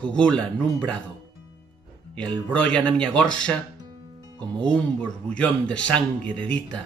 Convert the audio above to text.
Cugula nun brado e albrolla na miña gorxa como un borbullón de sangue de dita.